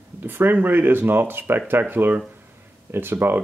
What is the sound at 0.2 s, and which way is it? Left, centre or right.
Speech, right.